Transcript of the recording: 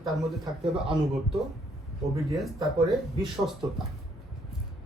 তার মধ্যে থাকতে হবে আনুগত্য, ওবিডিয়েন্স, তারপরে বিশ্বস্ততা।